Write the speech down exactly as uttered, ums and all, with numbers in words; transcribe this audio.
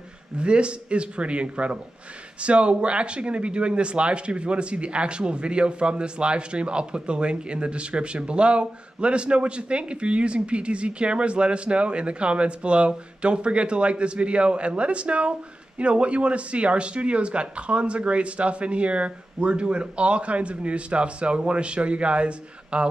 This is pretty incredible. So we're actually gonna be doing this live stream. If you wanna see the actual video from this live stream, I'll put the link in the description below. Let us know what you think. If you're using P T Z cameras, let us know in the comments below. Don't forget to like this video and let us know, you know, what you wanna see. Our studio's got tons of great stuff in here. We're doing all kinds of new stuff, so we wanna show you guys uh,